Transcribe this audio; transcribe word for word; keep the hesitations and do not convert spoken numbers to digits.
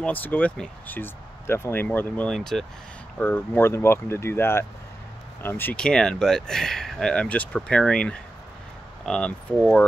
Wants to go with me, she's definitely more than willing to, or more than welcome to do that. Um, she can, but I, I'm just preparing um, for.